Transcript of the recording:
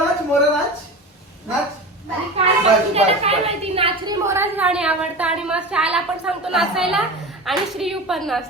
नाच मोरा, नाच नाच. आणि काय त्याला बस, बस, बस. काय माहिती, नाचरे मोराच गाणे आवडतं आणि मग शाल आपण सांगतो नाचायला आणि श्रीयू पण नाचतो.